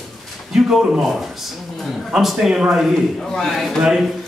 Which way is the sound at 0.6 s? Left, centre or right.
Centre.